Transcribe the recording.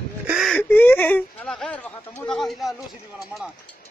شالا غیر وخت مو دغه لا لوسی دی ولا مړه.